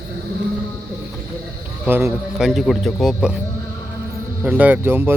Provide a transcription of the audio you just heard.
பாருங்கள், கஞ்சி குடித்த கோப்பை 2009.